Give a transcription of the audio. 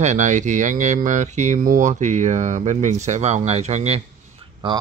Thẻ này thì anh em khi mua thì bên mình sẽ vào ngày cho anh em. Đó.